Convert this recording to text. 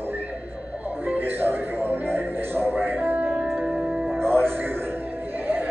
We missed our joy tonight, but that's all right. God is good.